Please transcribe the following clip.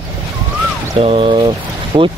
So,